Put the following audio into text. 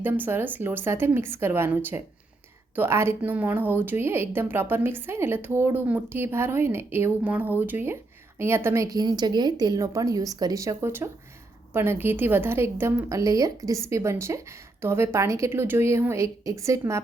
એકદમ સરસ લોટ સાથે મિક્સ કરવાનું છે. તો આ રીતનું મોણ હોવું જોઈએ, એકદમ પ્રોપર મિક્સ થાય ને એટલે થોડું મુઠ્ઠી ભાર હોય ને એવું મોણ હોવું જોઈએ. અહીંયા તમે ઘીની જગ્યાએ તેલનો પણ યુઝ કરી શકો છો, પણ ઘીથી વધારે એકદમ લેયર ક્રિસ્પી બનશે. તો હવે પાણી કેટલું જોઈએ હું એક એક્ઝેક્ટ માપ.